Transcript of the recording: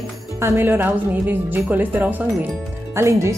A melhorar os níveis de colesterol sanguíneo. Além disso,